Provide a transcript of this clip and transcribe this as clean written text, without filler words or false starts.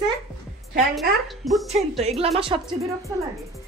Hanger, বুঝছেন তো, এগুলো আমার সবচেয়ে বিরক্ত লাগে।